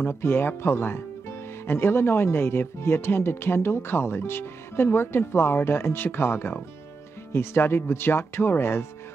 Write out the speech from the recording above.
Pierre Paulin. An Illinois native, he attended Kendall College, then worked in Florida and Chicago. He studied with Jacques Torres,